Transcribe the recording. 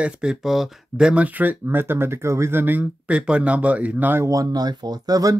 Paper, Demonstrate Mathematical Reasoning. Paper number is 91947.